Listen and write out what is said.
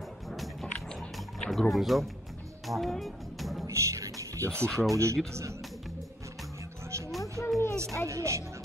Огромный зал. Я слушаю аудиогид. Можно мне одеть?